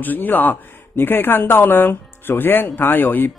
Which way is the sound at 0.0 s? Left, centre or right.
Left.